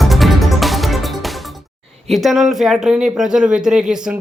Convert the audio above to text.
Ethanol ఫ్యాక్టరీని ప్రజలు వ్యతిరేకిస్తుంటే.